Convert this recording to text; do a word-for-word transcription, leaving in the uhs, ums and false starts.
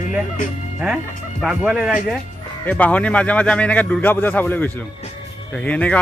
হে বাগুৱালে ৰাইজে এই বাঁহনিৰ মাজে মাজে আমি এনেকৈ দুৰ্গা পূজা চাবলৈ গৈছিলোঁ। তো সেই এনেকৈ।